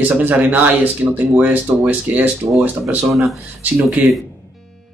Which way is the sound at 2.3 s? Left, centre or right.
Centre.